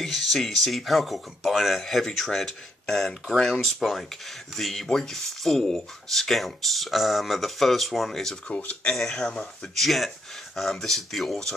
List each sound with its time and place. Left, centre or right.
0.0 s speech: centre
8.5 s speech: left
8.9 s speech: centre
9.8 s speech: centre